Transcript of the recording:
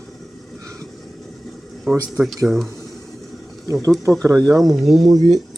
Ось таке. Отут по краям гумові.